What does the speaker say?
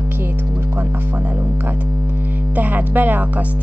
Két hurkon a fonalunkat. Tehát beleakasztunk.